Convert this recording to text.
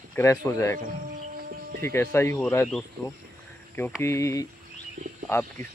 Crash हो जाएगा। ठीक ऐसा ही हो रहा है दोस्तों, क्योंकि आप किस।